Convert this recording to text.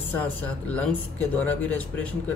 साथ साथ लंग्स के द्वारा भी रेस्पिरेशन।